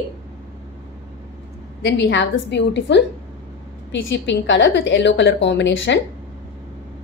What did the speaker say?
Then we have this beautiful peachy pink color with yellow color combination.